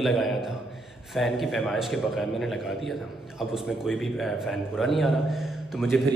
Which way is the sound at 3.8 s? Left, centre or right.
Centre.